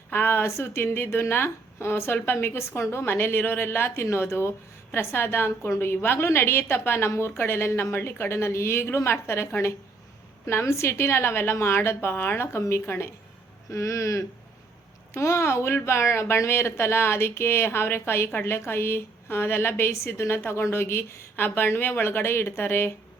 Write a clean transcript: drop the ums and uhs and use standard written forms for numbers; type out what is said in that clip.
ಆ ಹಸು ತಿಂದಿದ್ದನ್ನು ಸ್ವಲ್ಪ ಮಿಗಿಸ್ಕೊಂಡು ಮನೇಲಿರೋರೆಲ್ಲ ತಿನ್ನೋದು ಪ್ರಸಾದ ಅಂದ್ಕೊಂಡು. ಇವಾಗಲೂ ನಡೆಯುತ್ತಪ್ಪ ನಮ್ಮೂರ ಕಡೆಯಲ್ಲಿ, ನಮ್ಮ ಹಳ್ಳಿ ಕಡೆಯಲ್ಲಿ ಈಗಲೂ ಮಾಡ್ತಾರೆ ಕಣೆ. ನಮ್ಮ ಸಿಟಿನಲ್ಲಿ ಅವೆಲ್ಲ ಮಾಡೋದು ಭಾಳ ಕಮ್ಮಿ ಕಣೆ. ಹ್ಞೂ ಹ್ಞೂ ಹುಲ್ ಬಣವೆ ಇರುತ್ತಲ್ಲ, ಅದಕ್ಕೆ ಅವರೆಕಾಯಿ, ಕಡಲೆಕಾಯಿ ಅದೆಲ್ಲ ಬೇಯಿಸಿದ್ದನ್ನು ತಗೊಂಡೋಗಿ ಆ ಬಣವೆ ಒಳಗಡೆ ಇಡ್ತಾರೆ.